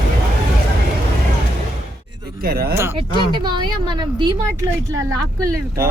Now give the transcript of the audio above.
ఎట్లంటే మావయ్య మనం డిమార్ట్ లో ఇట్లా లాక్కులు.